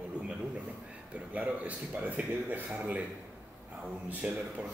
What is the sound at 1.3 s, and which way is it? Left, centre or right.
A man's voice, right.